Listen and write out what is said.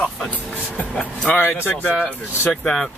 All right, check that. Check that.